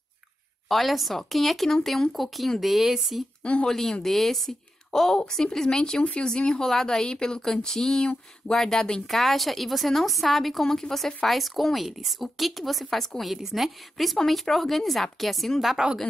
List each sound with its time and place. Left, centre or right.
0.7 s a woman's voice: centre
3.6 s a woman's voice: centre
11.2 s a woman's voice: centre
15.8 s speech: centre